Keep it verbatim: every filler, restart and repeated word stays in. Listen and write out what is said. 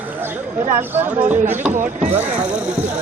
ഒരാൾക്ക് ഒരു ബോട്ടിൽ.